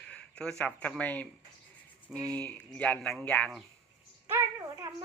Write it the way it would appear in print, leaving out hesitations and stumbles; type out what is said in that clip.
โทรศัพท์ทำไมมียานหนังยาง ก็หนูทำ